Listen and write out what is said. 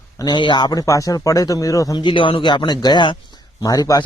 અને એ આપણી પાછળ પડે તો મિત્રો સમજી લેવાનું કે આપણે ગયા. મારી પાછળ.